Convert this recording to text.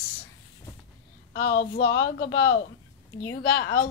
I'll vlog about you guys. I'll